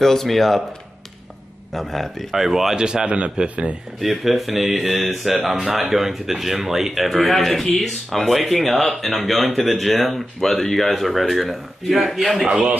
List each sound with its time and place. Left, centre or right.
0.0 s speech: centre
1.7 s speech: centre
2.3 s speech: centre
2.8 s speech: right
3.4 s speech: right
4.0 s speech: centre